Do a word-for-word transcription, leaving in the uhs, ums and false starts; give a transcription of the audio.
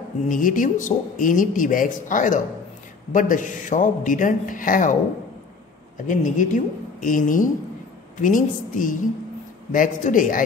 Negative, so any tea bags either. But the shop didn't have, again negative, any Twinings tea bags today. I.